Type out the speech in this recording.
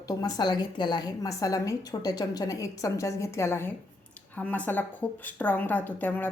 तो मसाला घेतलेला आहे. मसाला मी छोट्या चमच्याने एक चमचाच घेतलेला आहे. हा मसाला खूप स्ट्रॉंग राहतो, त्यामुळे.